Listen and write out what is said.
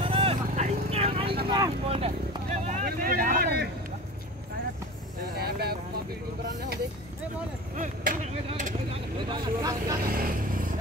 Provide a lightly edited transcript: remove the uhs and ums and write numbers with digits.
නෑ බෑ, ෆීල්ඩින් කරන්න හොඳේ.